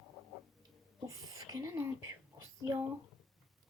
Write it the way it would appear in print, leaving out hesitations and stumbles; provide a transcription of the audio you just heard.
Of, gene ne yapıyor bu kız ya?